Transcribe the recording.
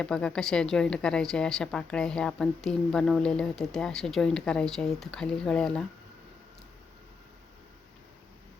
बघा कशा जॉईंट करायच्या अशा पाकळ्या ह्या आपण 3 बनवलेल्या होत्या, त्या अशा जॉईंट करायच्या इथं खाली गळ्याला.